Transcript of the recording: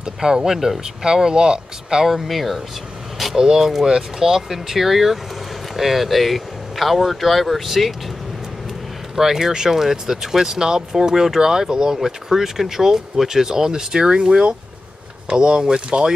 The power windows, power locks, power mirrors, along with cloth interior and a power driver seat. Right here showing it's the twist knob four-wheel drive along with cruise control, which is on the steering wheel, along with volume.